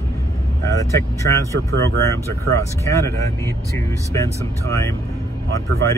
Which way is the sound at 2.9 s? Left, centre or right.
Centre.